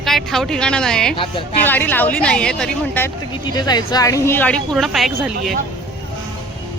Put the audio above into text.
काय ठाव ठिकाणा नाही, ती गाडी लावली नाहीये तरी म्हणतायत की तिथे जायचं आणि ही गाडी पूर्ण पॅक झाली आहे.